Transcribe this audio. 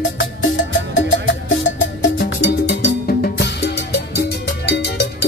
(no speech)